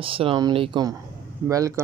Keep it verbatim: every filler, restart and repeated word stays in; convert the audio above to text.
Assalamu alaikum. Welcome.